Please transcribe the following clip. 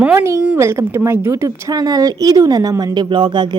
Morning, welcome to my YouTube channel. ಇದು ನನ್ನ Monday vlog ಆಗಿ.